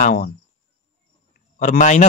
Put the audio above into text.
और माइनस।